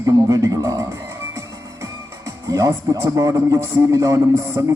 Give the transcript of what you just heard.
വേണ്ടിയുള്ള യാസ് കച്ചമാടും FC മിലാനും.